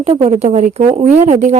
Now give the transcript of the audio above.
பொறுத்த வரைக்கும் உயர் அதிகாரி.